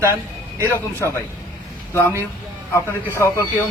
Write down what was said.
এরকম সবাই। তো আমি আপনাদেরকে সকলকে।